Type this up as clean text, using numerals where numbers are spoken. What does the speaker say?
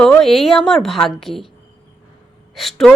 এই আমার ভাগ্যে। স্টোভ।